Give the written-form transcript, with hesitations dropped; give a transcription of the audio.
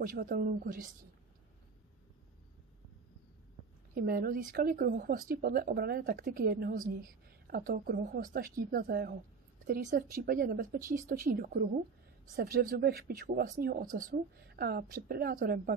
Poživatelům kořistí. Jméno získali kruhochvosti podle obranné taktiky jednoho z nich, a to kruhochvosta štítnatého, který se v případě nebezpečí stočí do kruhu, sevře v zubech špičku vlastního ocasu a před predátorem pak.